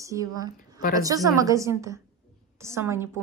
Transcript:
Красиво. А что за магазин-то? Ты сама не помнишь.